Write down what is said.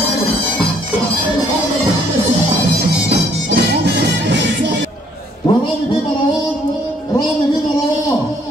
ورامي بيه مروان، رامي بيه مروان.